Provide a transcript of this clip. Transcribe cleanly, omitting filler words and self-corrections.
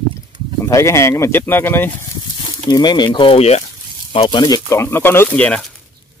Mình thấy cái hang cái mình chích nó, cái nó như mấy miệng khô vậy á. Một là nó giật còn nó có nước như vậy nè.